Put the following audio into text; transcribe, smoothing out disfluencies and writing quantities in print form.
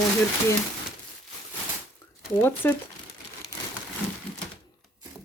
Огірки, оцет.